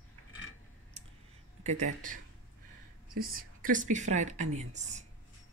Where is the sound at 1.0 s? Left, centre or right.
Centre.